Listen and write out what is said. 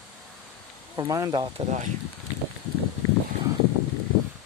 Ormai è andata, dai.